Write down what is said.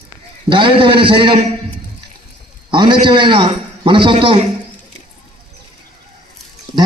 దారుణమైన శరీరం, ఔన్నత్యమైన మనస్తత్వం.